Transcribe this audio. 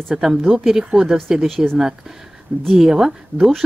Там до перехода в следующий знак Дева до